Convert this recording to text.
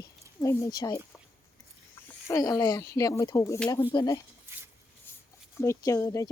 เอ้ยไม่ใช่ เรียกอะไรเรียกไม่ถูกอีกแล้วเพื่อนๆเลย โดยเจอเดี๋ยวจะ